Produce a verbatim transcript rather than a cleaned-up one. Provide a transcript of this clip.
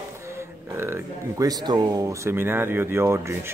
Eh, in questo seminario di oggi in